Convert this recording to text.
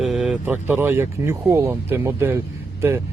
Трактора, як New Holland, модель.